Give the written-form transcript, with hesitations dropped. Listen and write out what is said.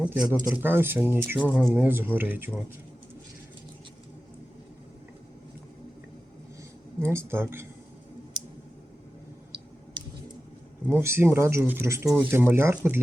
От я доторкаюся, нічого не згорить. От. Ось так. Тому всім раджу використовувати малярку для.